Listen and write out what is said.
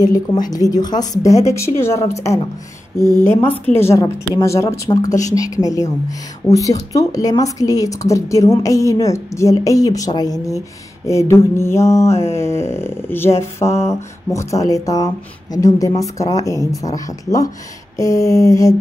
لكم واحد الفيديو خاص بهذاك الشيء اللي جربت أنا، les masques اللي جربت، اللي ما جربتش ما نقدرش نحكم عليهم، و surtout les masques اللي تقدر ديرهم اي نوع ديال اي بشره، يعني دهنية، جافة، مختلطة، عندهم des masques رائعين صراحة الله. هاد.